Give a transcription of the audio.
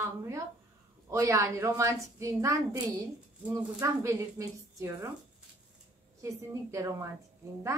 Almıyor. O yani romantikliğimden değil. Bunu buradan belirtmek istiyorum. Kesinlikle romantikliğimden.